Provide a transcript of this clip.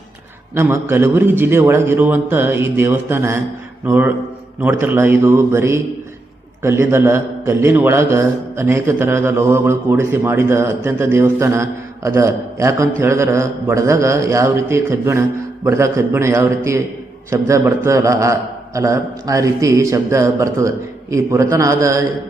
ನಮ್ಮ ಕಲಬುರಗಿ ಜಿಲ್ಲೆ ಒಳಗೆ ಇರುವಂಥ ಈ ದೇವಸ್ಥಾನ ನೋಡ್ತಿರಲ್ಲ, ಇದು ಬರೀ ಕಲ್ಲಿಂದಲ್ಲ, ಕಲ್ಲಿನ ಒಳಗೆ ಅನೇಕ ತರಹದ ಲೋಹಗಳು ಕೂಡಿಸಿ ಮಾಡಿದ ಅತ್ಯಂತ ದೇವಸ್ಥಾನ ಅದ. ಯಾಕಂತ ಹೇಳಿದ್ರೆ ಬಡ್ದಾಗ ಯಾವ ರೀತಿ ಕಬ್ಬಿಣ ಬಡ್ದಾಗ ಕಬ್ಬಿಣ ಯಾವ ರೀತಿ ಶಬ್ದ ಬರ್ತದಲ್ಲ ಆ ರೀತಿ ಶಬ್ದ ಬರ್ತದೆ. ಈ ಪುರಾತನ ಆದ.